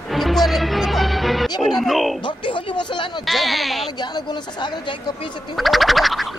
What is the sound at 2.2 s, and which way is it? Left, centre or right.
Speech, left.